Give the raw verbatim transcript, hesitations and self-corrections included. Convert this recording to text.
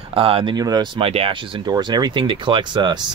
Uh, and then you'll notice my dashes and doors and everything that collects uh,